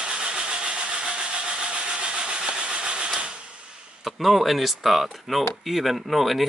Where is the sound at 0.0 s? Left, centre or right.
Right.